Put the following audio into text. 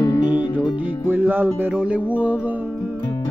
Nido di quell'albero le uova.